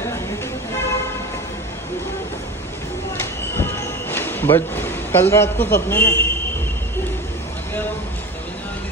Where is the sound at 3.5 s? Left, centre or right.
Centre.